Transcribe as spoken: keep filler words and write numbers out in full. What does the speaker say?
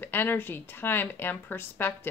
Energy, time, and perspective.